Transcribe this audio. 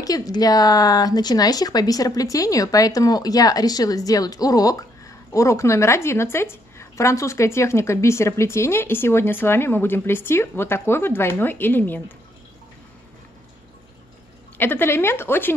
Для начинающих по бисероплетению, поэтому я решила сделать урок, урок номер 11, французская техника бисероплетения, и сегодня с вами мы будем плести вот такой вот двойной элемент. Этот элемент очень